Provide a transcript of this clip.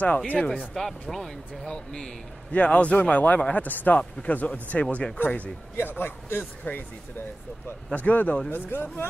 He Out too. had to stop drawing to help me. Yeah, I was doing my live. I had to stop because the table was getting crazy. Yeah, like it's crazy today. So, but That's good though, dude. That's good, man.